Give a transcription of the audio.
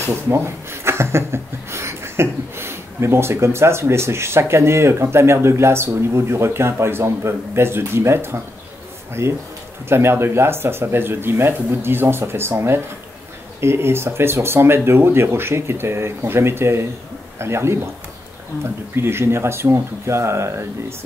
Réchauffement. Mais bon, c'est comme ça, si vous voulez, chaque année, quand la mer de glace au niveau du requin, par exemple, baisse de 10 mètres, vous voyez, toute la mer de glace, ça baisse de 10 mètres, au bout de 10 ans, ça fait 100 mètres, et ça fait sur 100 mètres de haut des rochers qui n'ont jamais été à l'air libre. Enfin, depuis les générations, en tout cas,